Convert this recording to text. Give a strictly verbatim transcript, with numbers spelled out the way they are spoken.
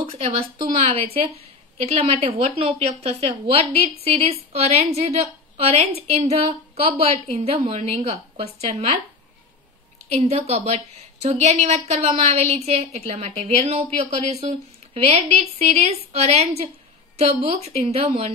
એ વસ્તુમાં આવે છે એટલા માટે વોટનો ઉપયોગ થશે. What did Shirish arrange arrange in the cupboard in the morning? Question mark. In the cupboard જગ્યાની વાત કરવામાં આવેલી છે એટલા માટે વેરનો ઉપયોગ કરીશું. Where did Shirish arrange the books in the morning?